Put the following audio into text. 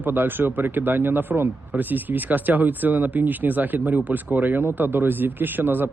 Подальшого перекидання на фронт. Російські війська стягують сили на північний захід Маріупольського району та до Розівки, що на